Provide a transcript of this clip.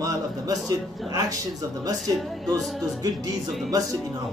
Of the masjid, the actions of the masjid, those good deeds of the masjid in our